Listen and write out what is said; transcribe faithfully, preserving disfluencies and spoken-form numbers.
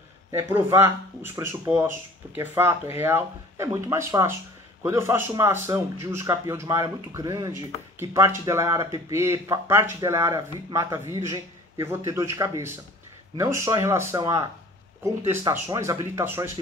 né, provar os pressupostos, porque é fato, é real, é muito mais fácil. Quando eu faço uma ação de uso capião de uma área muito grande, que parte dela é área P P, parte dela é área mata virgem, eu vou ter dor de cabeça. Não só em relação a contestações, habilitações que